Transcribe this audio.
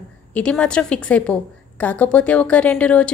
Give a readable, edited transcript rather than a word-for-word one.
ఇది మాత్రం ఫిక్స్ అయిపో. కాకపోతే ఒక 2 రోజులు.